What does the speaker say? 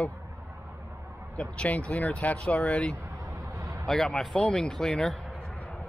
Got the chain cleaner attached already. I got my foaming cleaner.